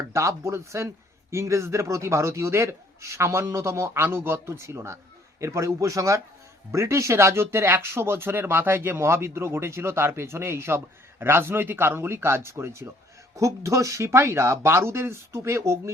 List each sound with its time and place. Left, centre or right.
0.1 s speech: right